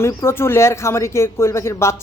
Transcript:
আমি প্রচুর লেয়ার খামারিকে কোয়েল পাখির বাচ্চা।